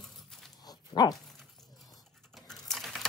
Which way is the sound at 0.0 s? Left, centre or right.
Centre.